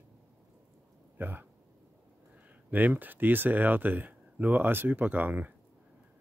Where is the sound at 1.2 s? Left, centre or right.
Right.